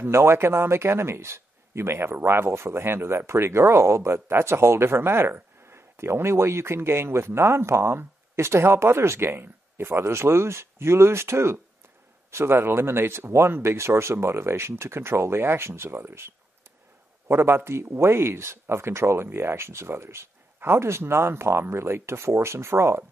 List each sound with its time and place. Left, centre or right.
0.0 s speech: right